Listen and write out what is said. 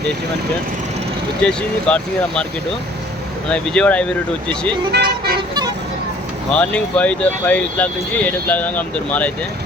Tasty friends. వచ్చేసి ఇది Batasingaram market, మన విజయవాడ హైవే రూట్ వచ్చేసి మార్నింగ్ 5 o'clock నుంచి 8 o'clock దాకా అమ్ముతారు మాల్ అయితే.